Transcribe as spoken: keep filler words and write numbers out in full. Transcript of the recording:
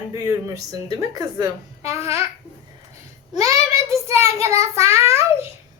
Büyürmüşsün, değil mi kızım? Aha. Merhaba arkadaşlar.